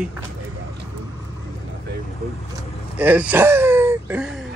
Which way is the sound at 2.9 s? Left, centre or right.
Centre.